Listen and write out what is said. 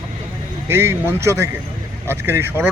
এই মঞ্চ থেকে আজকের এই স্মরণ।